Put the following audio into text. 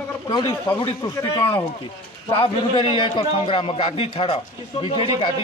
ଯେଉଁଠି ସବୁଠି ତୁଷ୍ଟୀକରଣ ହେଉଛି, ତା ବିରୁଦ୍ଧରେ ଇଏ ଏକ ସଂଗ୍ରାମ। ଗାଦି ଛାଡ଼, ବିଜେଡ଼ି ଗାଦି।